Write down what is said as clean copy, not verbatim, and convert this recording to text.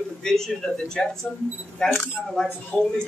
The vision of the jetsam, that's kind of like the holy.